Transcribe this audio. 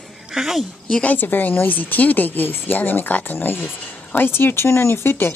Hi, you guys are very noisy too, Degus. Yeah, they make lots of noises. Oh, I see you're chewing on your food dish.